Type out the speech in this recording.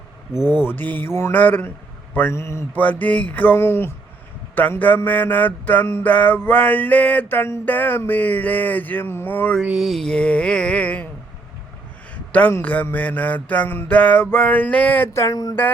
ஓதியுணர் பண்பதிகம் தங்கமென தந்தவளே தண்டமிழே செம்மொழியே. தங்கமென தந்தவளே தண்ட.